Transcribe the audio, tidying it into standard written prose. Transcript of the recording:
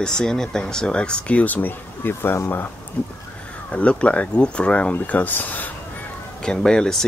See anything, so excuse me if I look like I goof around because I can barely see.